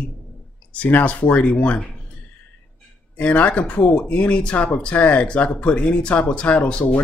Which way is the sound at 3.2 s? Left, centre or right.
Left.